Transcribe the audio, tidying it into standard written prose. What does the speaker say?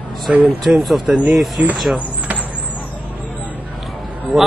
So in terms of the near future, what